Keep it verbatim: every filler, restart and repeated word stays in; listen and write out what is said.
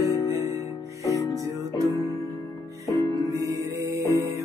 है जो तुम मेरे।